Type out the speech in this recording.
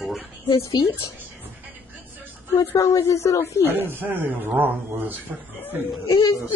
His feet? What's wrong with his little feet? I didn't say anything was wrong with his freaking feet.